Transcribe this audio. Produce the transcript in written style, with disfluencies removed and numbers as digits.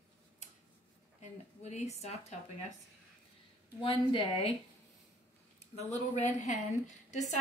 And Woody stopped helping us. One day, the little red hen decided